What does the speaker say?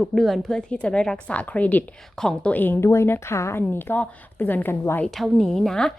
ๆ เดือนเพื่อที่จะได้รักษาเครดิตของตัวเองด้วยนะคะ อันนี้ก็เตือนกันไว้เท่านี้นะ